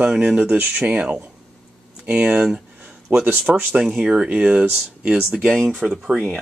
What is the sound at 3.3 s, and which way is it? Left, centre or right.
Speech, right.